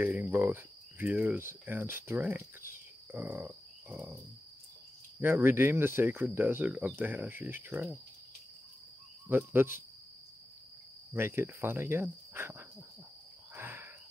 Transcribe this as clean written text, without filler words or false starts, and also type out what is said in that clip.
Both views and strengths. Yeah, redeem the sacred desert of the Hashish Trail. Let's make it fun again.